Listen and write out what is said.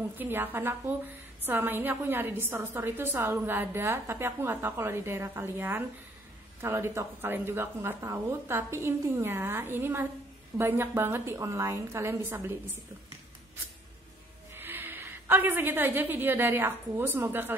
Mungkin ya, karena aku selama ini aku nyari di store-store itu selalu nggak ada, tapi aku nggak tahu kalau di daerah kalian, kalau di toko kalian juga aku nggak tahu. Tapi intinya ini banyak banget di online, kalian bisa beli di situ. Oke, segitu aja video dari aku. Semoga kalian